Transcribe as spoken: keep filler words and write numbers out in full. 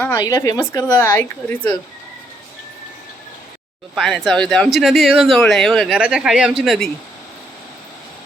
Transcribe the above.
हा, हिला फेमस करतात ऐक रिच. पाण्याचा आवाज येतोय. आमची नदी एकदम जवळ आहे बघा, घराच्या खाली आमची नदी.